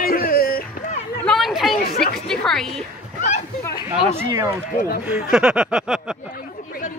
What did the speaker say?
1963. No, that's the year I was born.